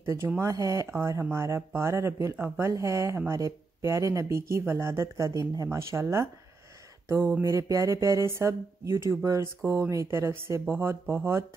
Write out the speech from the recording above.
तो जुमा है और हमारा 12 रबीउल अव्वल है, हमारे प्यारे नबी की वलादत का दिन है माशाल्लाह। तो मेरे प्यारे प्यारे सब यूट्यूबर्स को मेरी तरफ से बहुत बहुत।